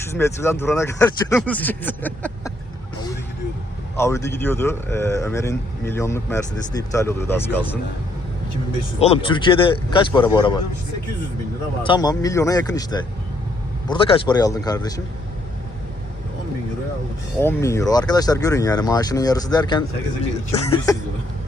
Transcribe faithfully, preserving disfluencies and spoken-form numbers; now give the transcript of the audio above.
yüz metreden durana kadar canımız çıktı. Audi gidiyordu. Audi gidiyordu. Ee, Ömer'in milyonluk Mercedes'i de iptal oluyordu az kalsın. iki bin beş yüz. Oğlum, Türkiye'de kaç para bu araba? sekiz yüz bin lira var. Tamam, milyona yakın işte. Burada kaç paraya aldın kardeşim? on bin euroya aldım. on bin euro. Arkadaşlar görün yani, maaşının yarısı derken şaka şaka, iki bin beş yüz lira.